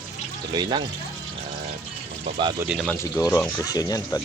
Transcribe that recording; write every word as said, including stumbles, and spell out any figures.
Tuloy lang. At magbabago din naman siguro ang presyo niyan pag